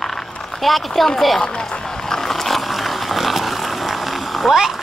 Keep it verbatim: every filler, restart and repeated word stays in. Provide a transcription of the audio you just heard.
Yeah, I can film too. What?